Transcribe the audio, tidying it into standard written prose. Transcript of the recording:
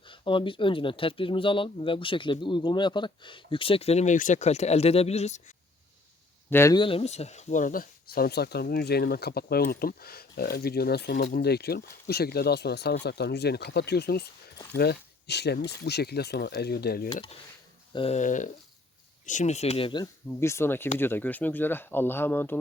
Ama biz önceden tedbirimizi alalım ve bu şekilde bir uygulama yaparak yüksek verim ve yüksek kalite elde edebiliriz. Değerli üyelerimiz, bu arada sarımsaklarımızın yüzeyini ben kapatmayı unuttum. Videonun en sonuna bunu da ekliyorum. Bu şekilde daha sonra sarımsakların yüzeyini kapatıyorsunuz ve işlemimiz bu şekilde sona eriyor değerli üyeler. Şimdi söyleyebilirim. Bir sonraki videoda görüşmek üzere. Allah'a emanet olun.